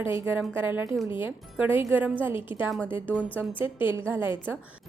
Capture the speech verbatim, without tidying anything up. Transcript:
कढई गरम करायला ठेवली आहे. कढई गरम झाली की त्यामध्ये दोन चमचे तेल घालायचं.